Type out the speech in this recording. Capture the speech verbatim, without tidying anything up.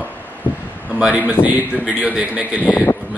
हमारी मज़ीद वीडियो देखने के लिए और।